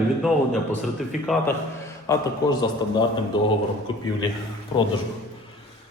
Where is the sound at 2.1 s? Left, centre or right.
Centre.